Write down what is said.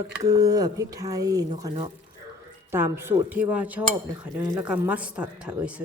เกลือพริกไทยเนาะค่ะเนาะ ตามสูตรที่ว่าชอบนะคะเด้อแล้วก็มัสตาร์ดค่ะเอย